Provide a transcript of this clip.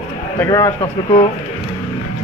Thank you very much, merci beaucoup.